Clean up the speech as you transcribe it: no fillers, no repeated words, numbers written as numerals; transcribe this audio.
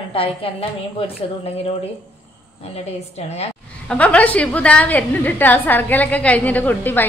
നല്ല മീൻ പൊരിച്ചതുണ്ടെങ്കിലൂടി നല്ല ടേസ്റ്റാണ്. ഞാൻ അപ്പൊ നമ്മളെ ഷിബുദാ വരുന്നുണ്ട് കേട്ടോ. സർഗലൊക്കെ കഴിഞ്ഞിട്ട് കുട്ടി.